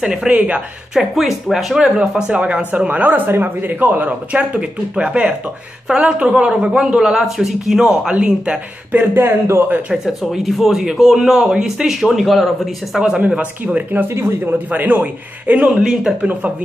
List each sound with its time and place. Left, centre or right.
0.0 s a man's voice: centre
0.3 s speech: right
0.9 s a man's voice: centre
2.3 s speech: right
3.3 s a man's voice: right; by 8.5 s centre
9.1 s speech: right
10.2 s a man's voice: centre
13.9 s a man's voice: right
15.7 s a man's voice: centre